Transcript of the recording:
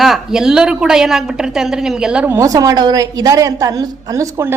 ಎಲ್ಲರೂ ಕೂಡ ಏನಾಗ್ಬಿಟ್ಟಿರುತ್ತೆ ಅಂದ್ರೆ ನಿಮ್ಗೆಲ್ಲರೂ ಮೋಸ ಮಾಡೋರು ಇದ್ದಾರೆ ಅಂತ ಅನ್ನಿಸ್ಕೊಂಡ.